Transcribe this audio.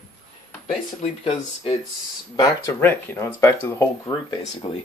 Basically because it's back to Rick, you know, it's back to the whole group, basically.